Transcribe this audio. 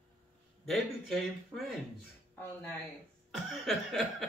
They became friends. Oh, nice.